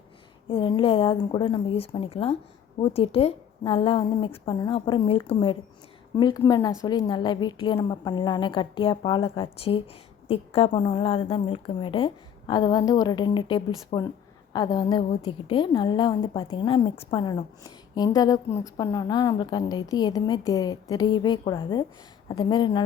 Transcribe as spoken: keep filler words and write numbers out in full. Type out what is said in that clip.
இது ரெண்டில் ஏதாவது கூட நம்ம யூஸ் பண்ணிக்கலாம். ஊற்றிட்டு நல்லா வந்து மிக்ஸ் பண்ணணும். அப்புறம் மில்க் மேடு மில்க் மேடு நான் சொல்லி நல்லா வீட்லேயே நம்ம பண்ணலான்னு கட்டியாக பாலை காய்ச்சி திக்காக பண்ணுவோம்ல, அதுதான் மில்க் மேடு. அதை வந்து ஒரு ரெண்டு டேபிள் ஸ்பூன் அதை வந்து ஊற்றிக்கிட்டு நல்லா வந்து பார்த்திங்கன்னா மிக்ஸ் பண்ணணும். எந்த அளவுக்கு மிக்ஸ் பண்ணோன்னா நம்மளுக்கு அந்த இது எதுவுமே தெ தெரியவே கூடாது. அதுமாரி நல்லா.